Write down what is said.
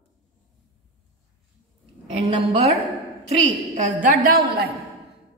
And number 3, touch the down line.